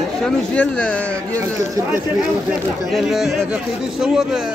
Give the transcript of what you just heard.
الشانوج ديال هذا كيدوز هو.